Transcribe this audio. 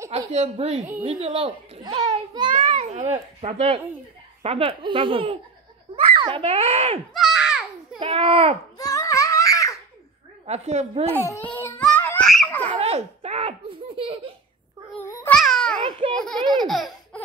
I can't breathe. Leave me alone. Stop it. Stop it. Stop it. Stop it. Stop it. Stop. I can't breathe. Stop it. Stop. I can't breathe.